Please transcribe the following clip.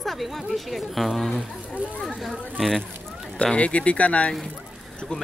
Miren. Kiti kana.